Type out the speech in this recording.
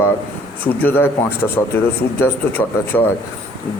সূর্যোদয় 5টা 17, সূর্যাস্ত 6টা 6।